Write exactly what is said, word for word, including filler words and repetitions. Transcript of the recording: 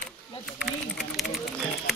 Let's see.